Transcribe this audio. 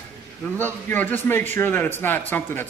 You know, just make sure that it's not something that's